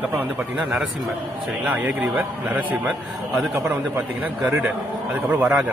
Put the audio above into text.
அப்புறம் வந்து பாத்தீங்கன்னா நரசிம்மர், சரிங்களா? ஹயக்ரீவர், நரசிம்மர், அதுக்கப்புறம் வந்து பாத்தீங்கன்னா கருடர், அதுக்கப்புறம் வராகர்.